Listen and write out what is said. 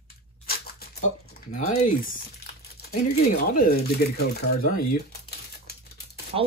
Oh, nice. And you're getting all the good code cards, aren't you?